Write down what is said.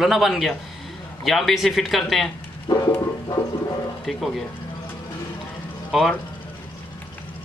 खिलौना बन गया। यहाँ पे इसे फिट करते हैं, ठीक हो गया। और।